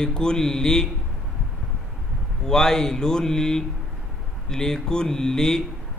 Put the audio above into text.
লিকুল্লি, ওয়াইলুল লিকুল্লি।